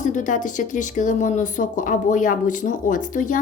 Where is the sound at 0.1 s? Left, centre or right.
Left.